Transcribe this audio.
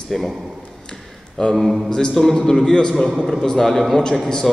Sistemov. Zdaj, s to metodologijo smo lahko prepoznali območja, ki so